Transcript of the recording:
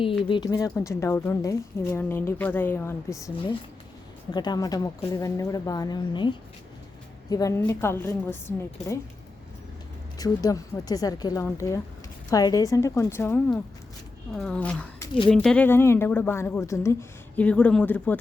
వీటి మీద కొంచెం డౌట్ ఉండే, ఇవి ఏమన్నా ఎండిపోతాయేమో అనిపిస్తుంది. ఇంకా టమాటా మొక్కలు ఇవన్నీ కూడా బాగానే ఉన్నాయి. ఇవన్నీ కలరింగ్ వస్తున్నాయి ఇప్పుడే. చూద్దాం వచ్చేసరికి ఎలా ఉంటాయో. 5 డేస్ అంటే కొంచెం ఈ వింటరే కానీ ఎండ కూడా బాగానే కొడుతుంది. ఇవి కూడా ముదిరిపోతాయి.